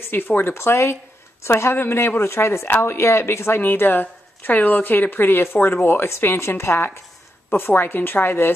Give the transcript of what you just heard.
64 to play, so I haven't been able to try this out yet because I need to try to locate a pretty affordable expansion pack before I can try this.